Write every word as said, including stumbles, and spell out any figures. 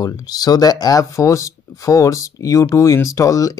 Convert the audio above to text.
So the app forced forced you to install.